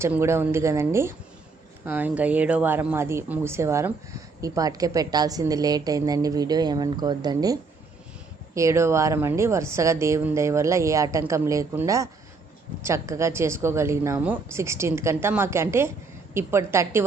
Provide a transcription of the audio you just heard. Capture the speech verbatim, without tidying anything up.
కూడా ఉంది కదండి. ఇంకా ఏడో వారం అది ముగిసే వారం. ఈ పాటికే పెట్టాల్సింది, లేట్ అయిందండి వీడియో, ఏమనుకోవద్దండి. ఏడో వారం అండి. వరుసగా దేవుని దయ వల్ల ఏ ఆటంకం లేకుండా చక్కగా చేసుకోగలిగినాము. సిక్స్టీన్త్ కంతా మాకు అంటే ఇప్పుడు థర్టీ.